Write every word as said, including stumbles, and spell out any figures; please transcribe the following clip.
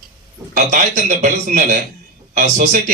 ಆ ತಾಯಿ ತಂದೆ ಬೆಳೆಸಿದ ಮೇಲೆ ಆ ಸೊಸೈಟಿ.